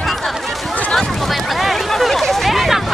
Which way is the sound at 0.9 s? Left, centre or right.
Centre.